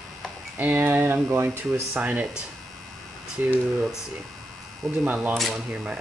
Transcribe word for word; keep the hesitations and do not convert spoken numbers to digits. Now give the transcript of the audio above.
And I'm going to assign it to, let's see, we'll do my long one here, my